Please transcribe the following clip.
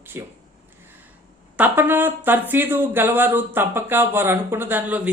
ముఖ్యం. తపన తర్ఫీదు గలవారు తప్పక వారు అనుకున్న దానిలో.